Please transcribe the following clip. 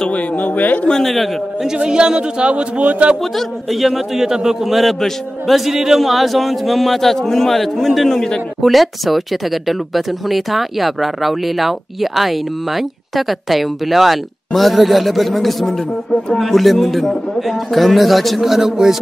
ወይ መወያየት መነጋገር እንጂ በየዓመቱ ታቦት በወጣ ቁጥር እየመጡ እየጠበቁ መረበሽ፣ በዚህ ላይ ደግሞ አዛውንት መማታት ምን ማለት ምንድን ነው የሚጠቅመው? ሁለት ሰዎች የተገደሉበትን ሁኔታ ያብራራው ሌላው የዓይን እማኝ ተከታዩም ብለዋል። ማድረግ ያለበት መንግስት ምንድን ነው? ሁሌም ምንድን ነው? ከእምነታችን ጋር ነው ወይስ?